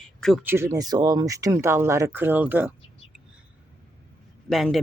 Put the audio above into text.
Kök çürümesi olmuş. Tüm dalları kırıldı. Ben de.